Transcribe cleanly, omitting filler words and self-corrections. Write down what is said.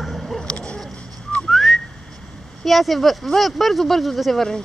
Я се бързо, бързо да се върнем.